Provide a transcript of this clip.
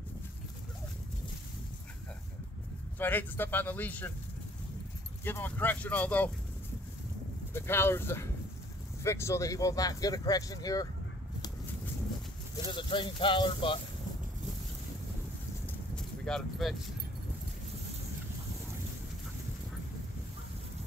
So I'd hate to step on the leash and give him a correction, although the collar's fixed so that he will not get a correction here. It is a training collar, but we got it fixed.